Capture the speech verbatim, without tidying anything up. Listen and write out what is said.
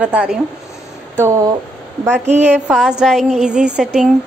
बता रही हूँ। तो बाकी ये fast drying, easy setting.